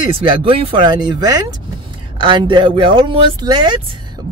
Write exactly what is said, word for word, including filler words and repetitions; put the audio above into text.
This we are going for an event and uh, we are almost late.